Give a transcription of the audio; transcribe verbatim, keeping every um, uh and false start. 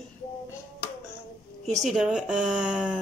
You see the uh,